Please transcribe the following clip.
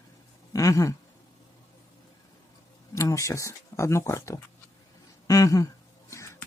Угу. Ну, сейчас, одну карту. Угу.